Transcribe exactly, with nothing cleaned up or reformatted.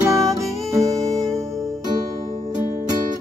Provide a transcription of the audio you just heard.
Love is.